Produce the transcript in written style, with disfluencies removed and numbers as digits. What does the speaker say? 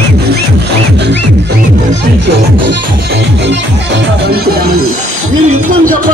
మీరు యుద్ధం చెప్పండి.